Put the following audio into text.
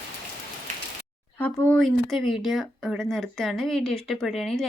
അപ്പോൾ ഇന്നത്തെ വീഡിയോ ഇവിടെ നിർത്തുകയാണ്. വീഡിയോ ഇഷ്ടപ്പെടുകയാണെങ്കിൽ.